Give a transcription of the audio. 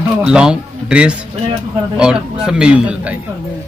Long dress और सब में यूज होता है।